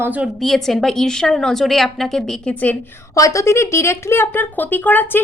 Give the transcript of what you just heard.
নজর দিয়েছেন বা ঈর্ষার নজরে আপনাকে দেখেছেন। হয়তো তিনি ডিরেক্টলি আপনার ক্ষতি করার চেষ্টা।